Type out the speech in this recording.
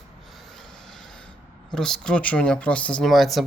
Розкручування просто знімається.